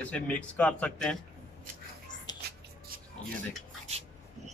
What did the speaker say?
इसे मिक्स कर सकते हैं। ये देख।